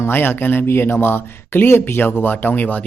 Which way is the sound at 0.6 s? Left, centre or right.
Left.